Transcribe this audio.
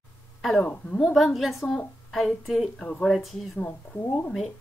Alors, mon bain de glaçons a été relativement court, mais